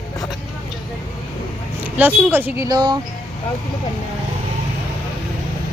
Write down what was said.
लसूण कशी किलो? पाव किलो 50.